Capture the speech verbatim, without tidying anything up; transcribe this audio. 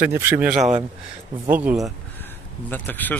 Nie przymierzałem w ogóle. No tak szczerze.